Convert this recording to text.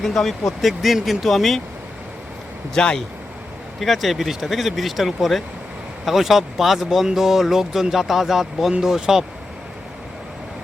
কিন্তু আমি প্রত্যেক দিন কিন্তু আমি যাই, ঠিক আছে। এই ব্রিজটা দেখেছো, ব্রিজটার উপরে এখন সব বাস বন্ধ, লোকজন যাতায়াত বন্ধ সব।